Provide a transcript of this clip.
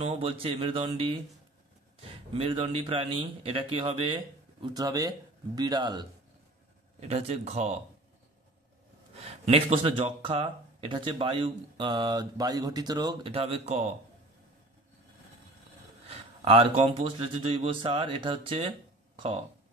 বলছে মেরুদণ্ডী, মেরুদণ্ডী প্রাণী, এটা কি হবে? উত্তর হবে বিড়াল, এটা হচ্ছে ঘ। নেক্সট প্রশ্ন, যক্ষা, এটা হচ্ছে বায়ু ঘটিত রোগ, এটা হবে ক। আর কম্পোস্ট হচ্ছে জৈব সার, এটা হচ্ছে খ।